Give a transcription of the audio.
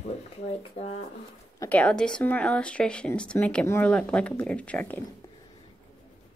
Look like that. Okay, I'll do some more illustrations to make it more look like a bearded dragon.